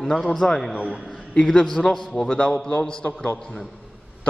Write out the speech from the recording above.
Narodzajną i gdy wzrosło, wydało plon stokrotny.